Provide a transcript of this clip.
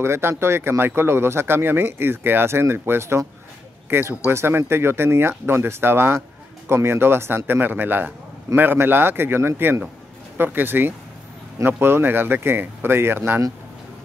Logré tanto de que Michael logró sacarme a mí y que hace en el puesto que supuestamente yo tenía donde estaba comiendo bastante mermelada. Mermelada que yo no entiendo, porque sí, no puedo negar de que Freddy Hernán